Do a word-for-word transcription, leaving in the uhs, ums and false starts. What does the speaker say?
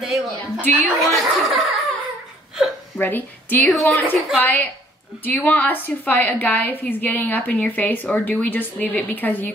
Do you want to... Ready? Do you want to fight? Do you want us to fight a guy if he's getting up in your face, or do we just leave it because you